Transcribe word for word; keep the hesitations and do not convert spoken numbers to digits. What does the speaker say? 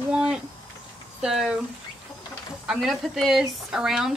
Want. So I'm gonna put this around.